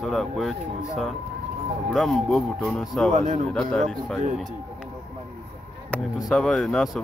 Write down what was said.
Sobola kwekyusa, obulamu bwo butono saawa zino era tali fine. Netusaba yenna.